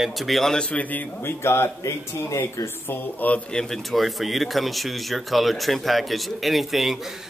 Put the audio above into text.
And to be honest with you, we got 18 acres full of inventory for you to come and choose your color, trim package, anything.